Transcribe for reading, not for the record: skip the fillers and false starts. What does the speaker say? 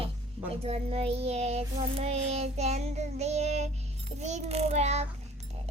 বলো। It's one more year, it's one more year, it's the end of the year. It's Eid Mubarak.